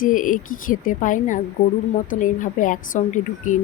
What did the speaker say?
যে এ কি খেতে পায় না, গরুর মতন এইভাবে একসঙ্গে ঢুকিয়ে।